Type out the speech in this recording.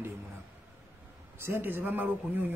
Emulago. Sente ze bamala okunyunyunta.